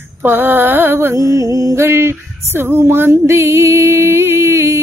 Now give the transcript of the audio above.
பாவங்கள் சுமந்தீ.